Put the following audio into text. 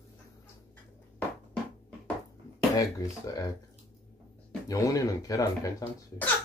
Egg 있어, egg. 영훈이는 계란 괜찮지?